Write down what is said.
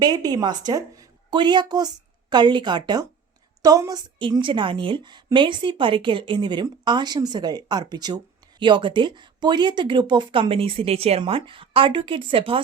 Baby master, Kuriakose Kallikattu, Thomas Inchananiyil, Mercy Parakkal എന്നിവരും ആശംസകൾ അർപ്പിച്ചു. യോഗത്തിൽ പൊരിയത്ത് ഗ്രൂപ്പ് ഓഫ് കമ്പനീസിന്റെ ചെയർമാൻ അഡ്വക്കേറ്റ്.